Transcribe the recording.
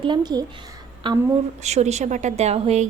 দেখলাম কি আম্মুর সরিষা বাটা দেওয়া হয়ে।